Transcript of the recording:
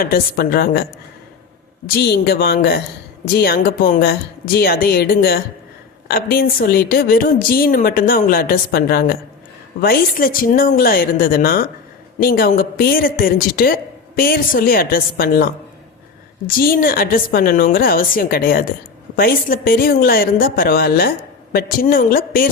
Address பண்ணுறாங்க. G இங்கே வாங்க, ஜி அங்கே போங்க, ஜி அதை எடுங்க அப்படின்னு சொல்லிட்டு வெறும் ஜின்னு மட்டும்தான் அவங்கள அட்ரஸ் பண்ணுறாங்க. வயசில் சின்னவங்களாக இருந்ததுன்னா நீங்கள் அவங்க பேரை தெரிஞ்சுட்டு பேர் சொல்லி அட்ரஸ் பண்ணலாம். ஜீன்னு அட்ரஸ் பண்ணணுங்கிற அவசியம் கிடையாது. வயசில் பெரியவங்களாக இருந்தால் பரவாயில்ல, பட் சின்னவங்கள பேர்.